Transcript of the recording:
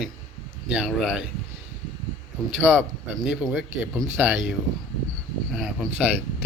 อย่างไร ผมชอบแบบนี้ผมก็เก็บผมใส่อยู่ ผมใส่